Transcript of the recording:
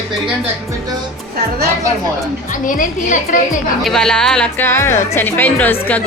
పెరిగంటే ఎక్కడ పెట్టావు? నేనేం తీయలే, అక్కడే ఉన్నాయి. ఇవాళ లక్క చనిపోయిన రోజుగా.